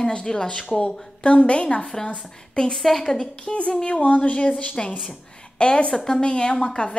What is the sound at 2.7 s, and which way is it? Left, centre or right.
Speech, centre.